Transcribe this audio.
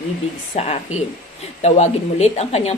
Ibig sa akin. Tawagin mulit ang kanyang